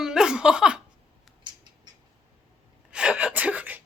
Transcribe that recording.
Нема.